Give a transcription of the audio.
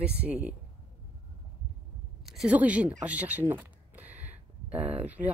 Ses origines. Ah, j'ai cherché le nom. Je voulais.